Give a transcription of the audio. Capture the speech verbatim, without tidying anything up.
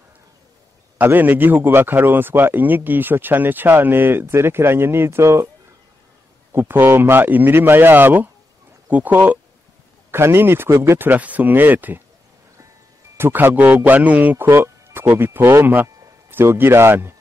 Abenegihugu bakaronswa inyigisho cane cane zerekeranye n'izo gupompa imirima yabo, kuko kanini twebwe turafise umwete tukagorwa nuko twobipompa vyogirante.